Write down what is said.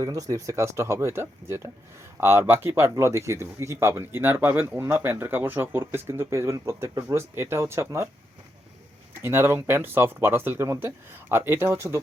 কিন্তু স্লিভসের কাজটা হবে এটা যেটা। আর বাকি পার্টগুলো দেখিয়ে দেবো কি কি পাবেন। ইনার পাবেন, ওড়না, প্যান্টের কাপড় সহ 4 পিস কিন্তু পেয়ে যাবেন প্রত্যেকটা ড্রেস। এটা হচ্ছে আপনার ইনার এবং pant soft butter সিল্কের মধ্যে। আর এটা হচ্ছে।